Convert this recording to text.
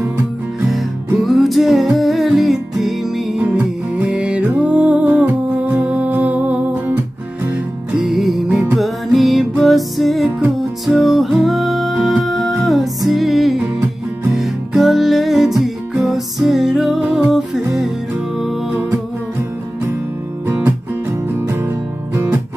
उजेली तिमी मेरो, तिमी पनि बसेको छौ हाँसी कलेजीको सेरो फेरो।